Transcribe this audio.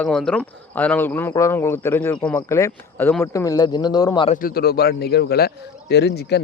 வந்துடும். அதை நாங்கள் உடனுக்குடன் உங்களுக்கு தெரிஞ்சிருக்கும் மக்களே. அது மட்டும் இல்லை, தினந்தோறும் அரசியல் தொடர்பான நிகழ்வுகளை தெரிஞ்சிக்க.